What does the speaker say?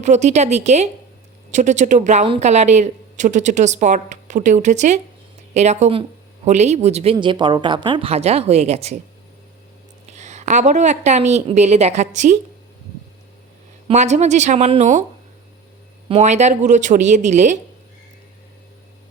প্রতিটা দিকে ছোট ছোট ব্রাউন কালারের ছোট ছোট স্পট ফুটে উঠেছে। এরকম হলেই বুঝবেন যে পরোটা আপনার ভাজা হয়ে গেছে। আবারও একটা আমি বেলে দেখাচ্ছি। মাঝে মাঝে সামান্য ময়দার গুঁড়ো ছড়িয়ে দিলে।